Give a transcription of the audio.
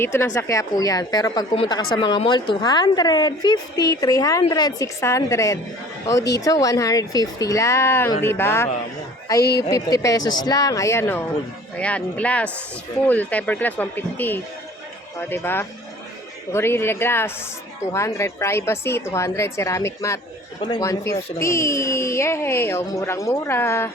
Dito lang sa Quiapo yan. Pero pag pumunta ka sa mga mall, 250, 300, 600. O dito, 150 lang, di ba? Ay, 50 pesos lang. Ayan, o. Ayan, glass. Full, tempered glass, 150. O, di ba? Gorilla Glass, 200. Privacy, 200. Ceramic mat, 150. Yay! O, murang-mura.